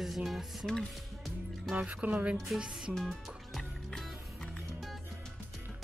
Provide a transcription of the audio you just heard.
Assim, 9,95.